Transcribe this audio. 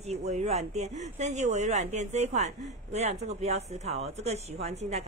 级微软垫，升级微软垫这一款，我想这个不要思考哦，这个喜欢现在。